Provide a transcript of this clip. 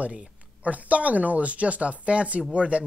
Orthogonal is just a fancy word that